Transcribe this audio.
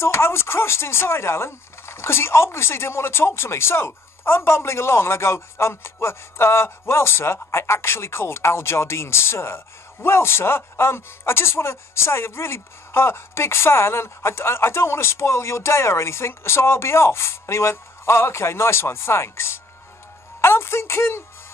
I was crushed inside, Alan, because he obviously didn't want to talk to me. So I'm bumbling along and I go, well, sir, I actually called Al Jardine sir. Well, sir, I just want to say a really big fan, and I don't want to spoil your day or anything, so I'll be off. And he went, oh, okay, nice one, thanks. And I'm thinking,